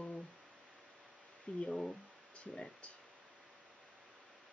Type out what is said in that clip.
Feel to it.